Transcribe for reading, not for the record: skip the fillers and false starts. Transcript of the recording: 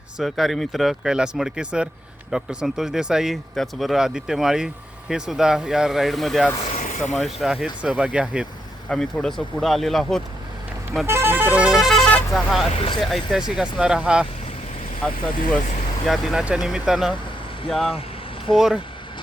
सहकारी मित्र कैलास मडके सर, डॉक्टर संतोष देसाई, त्याचबरोबर आदित्य माळी हे सुद्धा या राईडमध्ये आज समाविष्ट आहेत, सहभागी आहेत. आम्ही थोडंसं पुढं आलेलो आहोत. मग मित्र हो, आजचा हा अतिशय ऐतिहासिक असणारा हा आजचा दिवस, या दिनाच्या निमित्तानं या थोर.